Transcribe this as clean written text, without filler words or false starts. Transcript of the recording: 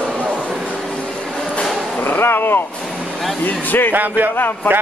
Bravo! Il genio della lampada.